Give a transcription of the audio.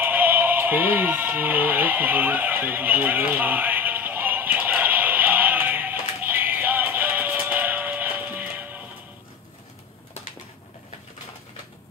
Toys, you know, action figures, so if you get them.